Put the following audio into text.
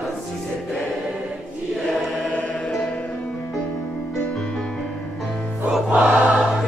Comme si c'était hier. Faut croire.